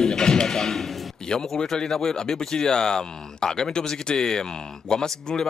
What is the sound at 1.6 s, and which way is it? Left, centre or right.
Speech, centre.